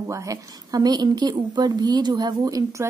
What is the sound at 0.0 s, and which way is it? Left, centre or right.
A woman's voice, right.